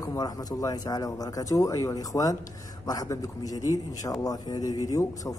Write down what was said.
ورحمة الله تعالى وبركاته. أيها الإخوان، مرحبا بكم من جديد. إن شاء الله في هذا الفيديو سوف.